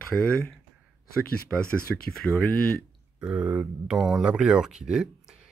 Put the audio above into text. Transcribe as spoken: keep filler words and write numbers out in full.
Ce qui se passe et ce qui fleurit euh, dans l'abri à orchidées.